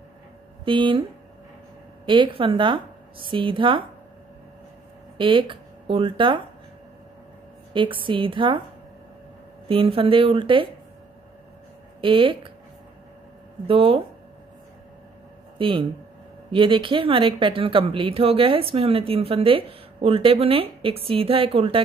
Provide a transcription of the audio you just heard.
3, एक फंदा सीधा, एक उल्टा, एक सीधा, 3 फंदे उल्टे, 1, 2, 3। ये देखिए हमारा एक पैटर्न कंप्लीट हो गया है। इसमें हमने 3 फंदे उल्टे बुने, एक सीधा एक उल्टा।